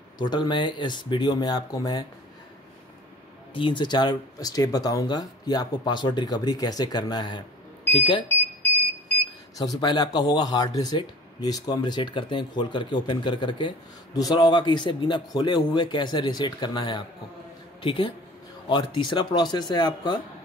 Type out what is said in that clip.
Total मैं इस video में आपको मैं 3 से 4 स्टेप बताऊंगा कि आपको पासवर्ड रिकवरी कैसे करना है, ठीक है। सबसे पहले आपका होगा हार्ड रीसेट, जो इसको हम रीसेट करते हैं खोल करके, ओपन कर करके। दूसरा होगा कि इसे बिना खोले हुए कैसे रीसेट करना है आपको, ठीक है। और तीसरा प्रोसेस है आपका।